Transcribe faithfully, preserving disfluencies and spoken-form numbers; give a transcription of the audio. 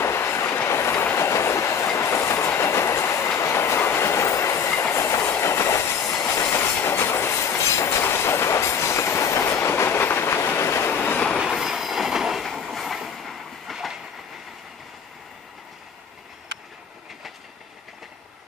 (no speech)